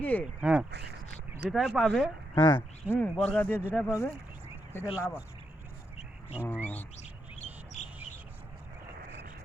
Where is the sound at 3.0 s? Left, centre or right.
Left.